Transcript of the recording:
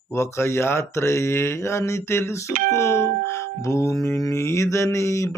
ఒక యాత్రయే అని తెలుసుకో. భూమి మీద నీ.